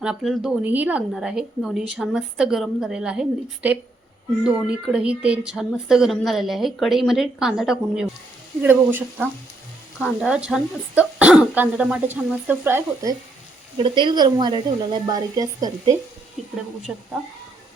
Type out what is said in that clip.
आणि आपल्याला दोन्हीही लागणार आहे. दोन्ही छान मस्त गरम झालेलं आहे. नेक्स्ट स्टेप, दोन्हीकडेही तेल छान मस्त गरम झालेले आहे. कढईमध्ये कांदा टाकून घेऊ. इकडे बघू शकता, कांदा टमाटर छान मस्त फ्राय होतोय. इकडे तेल गरम व्हायला ठेवलेलं आहे. बारीक गॅस करते. इकडे बघू शकता.